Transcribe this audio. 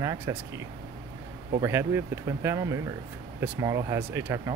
Access key. Overhead we have the twin panel moonroof. This model has a technology.